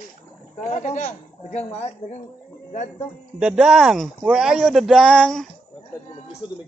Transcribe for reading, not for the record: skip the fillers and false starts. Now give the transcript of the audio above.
Dagang, dagang, dagang, Dadang, where are you, Dadang?